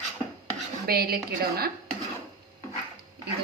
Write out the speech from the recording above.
ಬೇಯಲಿಕ್ಕಿಡೋಣ. ಇದು.